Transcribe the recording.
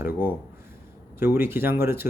다르고, 우리 기장거래처.